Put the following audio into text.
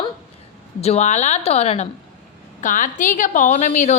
జ్వాలా తోరణం. కార్తీక పౌర్ణమి.